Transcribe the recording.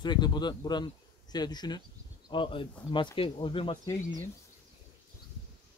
Sürekli buranın şöyle düşünün. Maske, öbür maskeyi giyin.